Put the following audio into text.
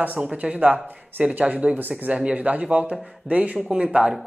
Para te ajudar. Se ele te ajudou e você quiser me ajudar de volta, deixe um comentário.